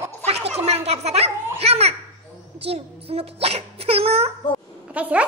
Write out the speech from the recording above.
Вақте ки ман гап задам, ҳама ҷим, зунук, ях, фаҳмо. Акай Сироҷ.